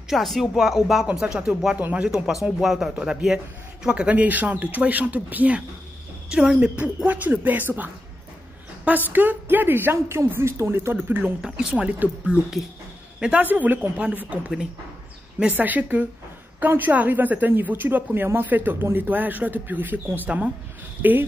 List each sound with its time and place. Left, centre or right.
0.1 s speech: centre
1.8 s speech: right
2.0 s speech: centre; by 11.3 s right
11.4 s speech: centre
13.2 s speech: right
15.5 s speech: right